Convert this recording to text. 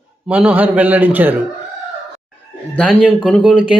మనోహర్ వెల్లడించారు. ధాన్యం కొనుగోలు.